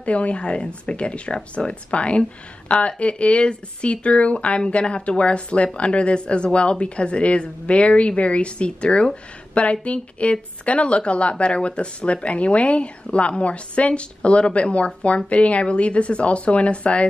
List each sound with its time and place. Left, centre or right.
0.0 s a woman's voice: left